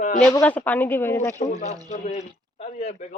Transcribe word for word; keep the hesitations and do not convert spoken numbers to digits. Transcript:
লেবু গাছে পানি দিব, এই যে দেখেন।